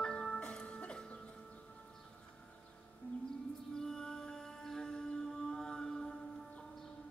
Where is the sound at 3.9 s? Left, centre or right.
Centre.